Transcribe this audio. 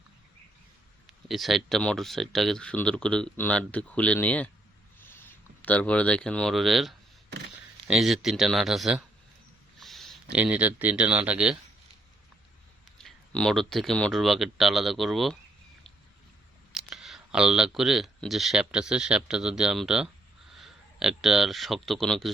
এই সাইডটা, মোটর সাইডটাকে সুন্দর করে নাট দিয়ে খুলে নিয়ে তারপরে দেখেন মোটরের এই যে তিনটা নাট আছে, এই নিটার তিনটা নাট আগে মোটর থেকে মোটর বাকেটটা আলাদা করব। আলাদা করে যে শ্যাফট আছে, শ্যাফটটা যদি আমরা একটা শক্ত কোনো কিছু।